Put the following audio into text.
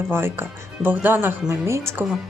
Наливайка, Богдана Хмельницького.